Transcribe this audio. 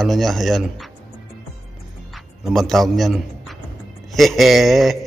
Ano niya, ayan. Ano bang tawag niyan? Hehe.